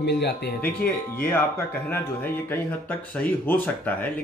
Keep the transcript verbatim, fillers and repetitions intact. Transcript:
मिल जाते हैं। देखिए, ये आपका कहना जो है ये कई हद तक सही हो सकता है।